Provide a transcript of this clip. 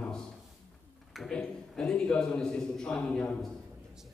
house. Okay? And then he goes on and says, and try me now in this.